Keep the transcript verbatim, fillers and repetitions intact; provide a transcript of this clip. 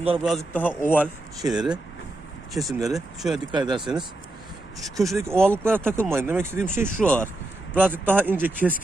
Bunlar birazcık daha oval şeyleri, kesimleri. Şöyle dikkat ederseniz. Şu köşedeki ovallıklara takılmayın. Demek istediğim şey şuralar. Birazcık daha ince keskin.